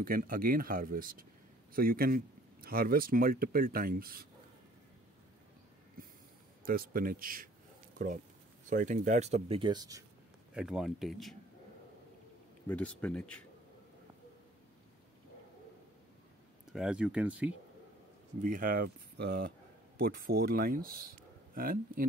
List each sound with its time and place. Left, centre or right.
0.0 s speech: right
6.6 s speech: right; by 10.0 s centre
10.5 s speech: centre
12.6 s speech: centre
16.7 s speech: centre
18.4 s speech: right